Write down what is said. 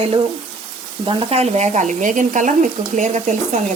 దొండకాయలు వేగాలి. వేగిన కలర్ మీకు క్లియర్గా తెలుస్తుంది.